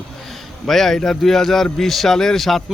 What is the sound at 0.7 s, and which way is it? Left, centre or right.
A man's voice, centre.